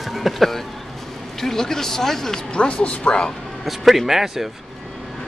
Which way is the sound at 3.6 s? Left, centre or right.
Centre.